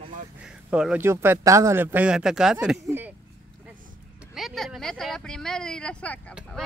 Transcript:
Solo chupetazo le pega a esta Catherine. Métela primero y la saca.